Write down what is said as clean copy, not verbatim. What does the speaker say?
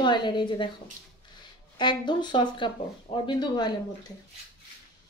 ভয়েলের, এই যে দেখো একদম সফট কাপড়, অরবিন্দু ভয়েলের মধ্যে।